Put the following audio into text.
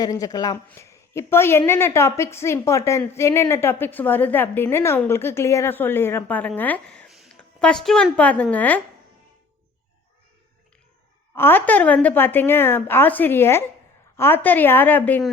தெரிஞ்சுக்கலாம். இப்போ என்னென்ன டாபிக்ஸ் இம்பார்ட்டன்ஸ், என்னென்ன டாபிக்ஸ் வருது அப்படின்னு நான் உங்களுக்கு கிளியராக சொல்லிடுறேன் பாருங்கள். ஃபஸ்ட்டு ஒன் பாருங்க, ஆத்தர் வந்து பார்த்தீங்க, ஆசிரியர். ஆத்தர் யார் அப்படின்னு.